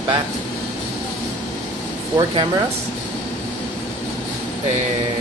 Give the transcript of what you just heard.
Back. Four cameras. And